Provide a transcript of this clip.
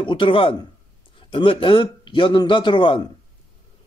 Утырган, өметләнеп янында торган.